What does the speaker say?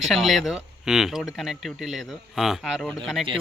లేదు, road connectivity లేదు. ఆ రోడ్డు కనెక్టివిటీ.